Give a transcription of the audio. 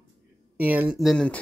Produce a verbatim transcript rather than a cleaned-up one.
And then